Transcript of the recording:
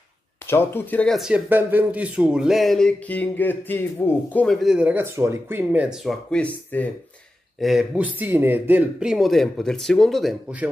Ciao a tutti ragazzi e benvenuti su Lele King TV. Come vedete ragazzuoli, qui in mezzo a queste bustine del primo tempo e del secondo tempo c'è